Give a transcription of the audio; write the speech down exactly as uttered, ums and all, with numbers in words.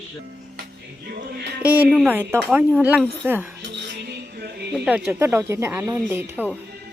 Ê, lúc này tao ở nhà lăng xưa. Bắt đầu chỗ tôi đầu chuyện này nó để thôi.